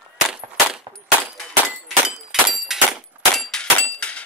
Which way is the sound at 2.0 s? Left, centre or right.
Centre.